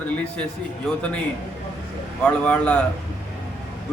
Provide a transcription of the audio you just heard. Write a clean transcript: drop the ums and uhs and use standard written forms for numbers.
Release చేసి యువతని వాళ్ళ వాళ్ళ.